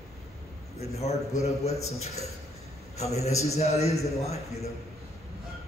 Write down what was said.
Ridden hard and put up wet sometimes. I mean, that's just how it is in life, you know.